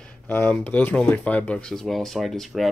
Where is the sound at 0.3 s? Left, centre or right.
Left.